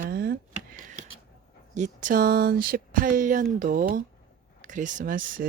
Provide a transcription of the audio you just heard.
2018년도 크리스마스.